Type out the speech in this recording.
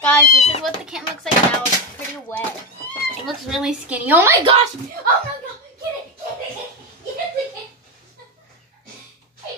Guys, this is what the kitten looks like now. It's pretty wet. It looks really skinny. Oh my gosh! Oh my god! Get it! Get it! Get it! Get it!